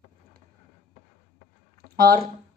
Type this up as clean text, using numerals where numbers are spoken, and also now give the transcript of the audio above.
और।